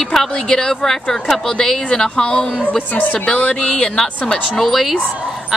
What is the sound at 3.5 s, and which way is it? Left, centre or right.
Speech, left.